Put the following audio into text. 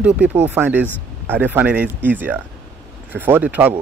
Do people find this? Are they finding it easier before they travel?